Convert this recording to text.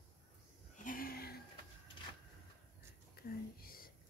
Ayan. Guys.